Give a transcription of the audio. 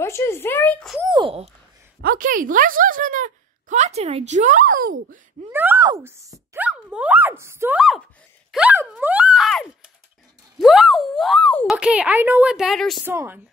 Which is very cool. Okay, let's listen to Cotton Eye Joe. No! Come on, stop! Come on! Whoa, whoa! Okay, I know a better song.